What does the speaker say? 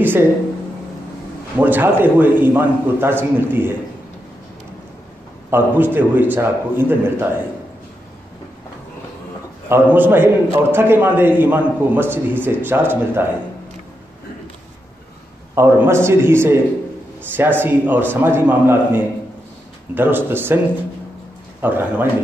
से मुरझाते हुए ईमान को ताज़गी मिलती है और बुझते हुए चिराग को ईंधन मिलता है और मुज़महिल और थके मांदे ईमान को मस्जिद ही से चार्ज मिलता है और मस्जिद ही से सियासी और समाजी मामलात में दुरुस्त सिमत और रहनुमाई।